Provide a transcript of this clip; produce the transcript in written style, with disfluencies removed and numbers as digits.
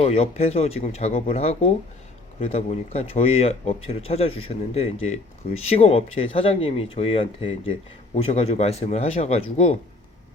옆에서 지금 작업을 하고 그러다 보니까 저희 업체를 찾아주셨는데, 이제 그 시공 업체 사장님이 저희한테 이제 오셔가지고 말씀을 하셔가지고.